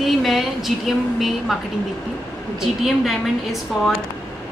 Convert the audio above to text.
मैं GTM में marketing देखती हूँ। GTM diamond is for